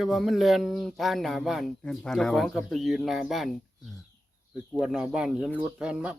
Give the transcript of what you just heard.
ว่ามันแล่นผ่านหน้าบ้าน แล่นผ่านหน้าบ้าน เจ้าของก็ไปยืนหน้าบ้าน ไปกวดหน้าบ้านเห็นรถแผ่นมา